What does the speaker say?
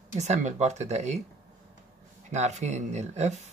نسمي ال part ده A. إحنا عارفين ان ال F.